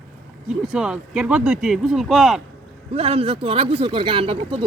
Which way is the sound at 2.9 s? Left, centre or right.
Right.